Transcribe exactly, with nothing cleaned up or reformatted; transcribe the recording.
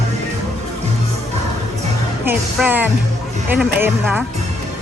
เฮดแบรนด์ เอช แอนด์ เอ็ม นะ